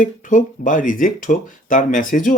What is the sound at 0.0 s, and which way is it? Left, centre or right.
Speech, left.